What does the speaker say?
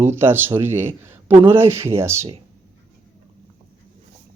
তার শরীরে পুনরায় ফিরে আসে।